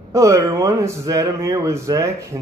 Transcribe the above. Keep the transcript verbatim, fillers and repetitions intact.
Hello everyone, this is Adam here with Zach, and